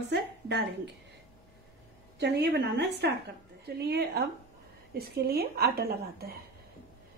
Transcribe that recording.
से डालेंगे। चलिए बनाना स्टार्ट करते हैं। चलिए अब इसके लिए आटा लगाते हैं।